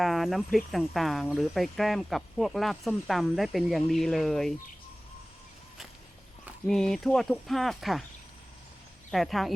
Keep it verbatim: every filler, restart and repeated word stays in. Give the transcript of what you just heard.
น้ำพริกต่างๆ หรือไปแกล้มกับพวกลาบส้มตำได้เป็นอย่างดีเลย มีทั่วทุกภาคค่ะ แต่ทาง